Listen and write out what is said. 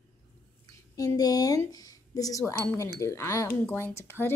And then this is what I'm gonna do. I'm going to put